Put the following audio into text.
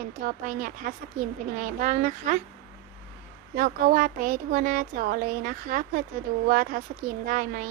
ยนจอไปเนี่ย touch screen เป็นยังไงบ้างนะคะ เราก็วาดไปทั่วหน้าจอเลยนะคะ เพื่อจะดูว่า touch screen ได้ไหม